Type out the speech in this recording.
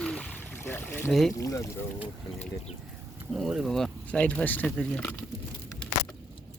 দেখি। ওরে বাবা, 4-5টা করিয়া।